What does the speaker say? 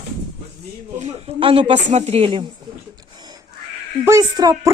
А ну посмотрели. Быстро.